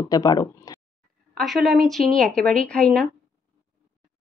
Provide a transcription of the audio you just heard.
করতে পারো। আসলে আমি চিনি একেবারেই খাই না।